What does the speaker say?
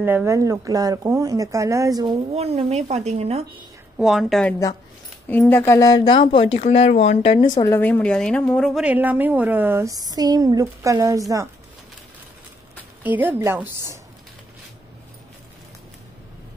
Level லுக்கில் இருக்கும். இந்த கலர்ஸ் ஒவ்வொன்றுமே பார்த்தீங்கன்னா வாண்டட் தான். இந்த கலர் தான் பர்டிகுலர் வாண்டட்னு சொல்லவே முடியாது. ஏன்னா மோரோவர் எல்லாமே ஒரு same look colours தான். இது ப்ளவுஸ்.